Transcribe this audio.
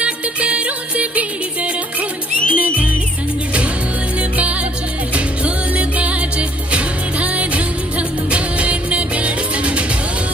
पैरों से बेड़ी जरा खोल, नगाड़े संग ढोल बाजे, ढोल बाजे, धाय धाय धम धम गाय, नगाड़े संग।